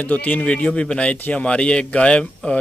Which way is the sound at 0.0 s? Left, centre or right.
Centre.